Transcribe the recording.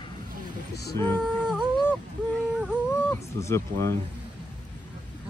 See it. It's the zip line.